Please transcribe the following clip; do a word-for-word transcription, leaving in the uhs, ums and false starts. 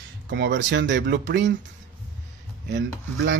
Como versión de Blueprint en blanco.